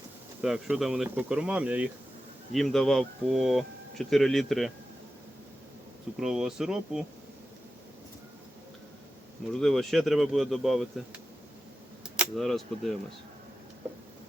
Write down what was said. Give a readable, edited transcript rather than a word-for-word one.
Так, що там у них по кормам? Я їм давав по 4 літри цукрового сиропу. Можливо, ще треба буде додати. Зараз подивимось.